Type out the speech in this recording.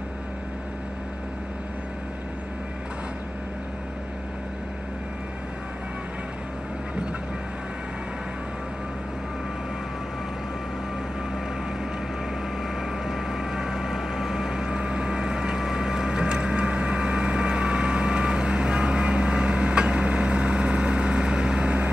(no speech)